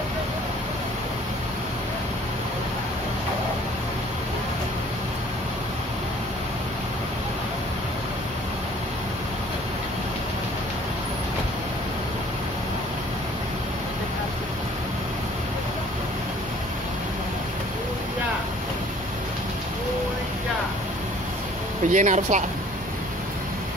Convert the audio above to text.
Piye nek arep selak?